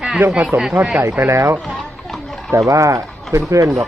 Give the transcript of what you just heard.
เรื่องผสมทอดไก่ไปแล้ว แต่ว่าเพื่อนๆบอก